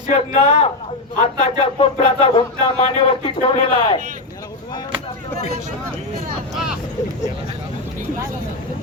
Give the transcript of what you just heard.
हाताच्या कोपऱ्याचा घुटना मानेवरती ठेवलेला आहे.